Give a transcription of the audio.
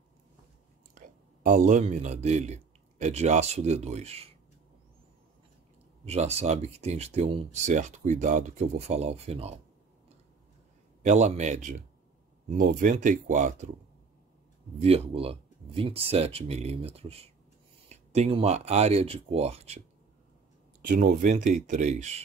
A lâmina dele é de aço D2. Já sabe que tem de ter um certo cuidado que eu vou falar ao final. Ela mede 94,27 milímetros, tem uma área de corte de 93.